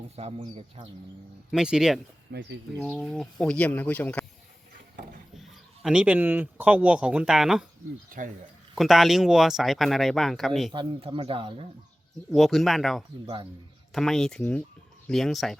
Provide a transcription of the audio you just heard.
30,000ก็ช่างมัน ไม่ซีเรียส ไม่ใช่ โอ้โอ้เยี่ยมนะผู้ชมครับ อันนี้เป็นคอกวัวของคุณตาเนาะ ใช่แหละ คุณตาเลี้ยงวัวสายพันธุ์อะไรบ้างครับนี่ พันธุ์ธรรมดาแล้ว วัวพื้นบ้านเรา พื้นบ้าน ทำไมถึงเลี้ยงสาย